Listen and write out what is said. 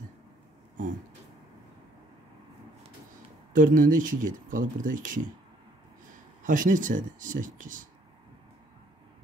10. 4-dən də 2 gedib. Qalıb burada 2. H neçədir? 8.